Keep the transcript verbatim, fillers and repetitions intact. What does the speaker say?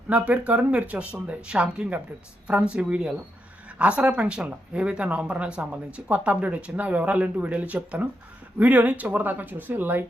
నా పేరు కరుణ్, మీరు చూస్తుంది శ్యామ్ king updates. Friends, ఈ వీడియోలో ఆసరా పెన్షన్లో ఏవైతే నవంబర్ నెల సంబంధించి కొత్త అప్డేట్ వచ్చిందో ఆ వివరాలు ఏంటో వీడియోలో చెప్తాను. వీడియోని చివరి దాకా చూసి లైక్.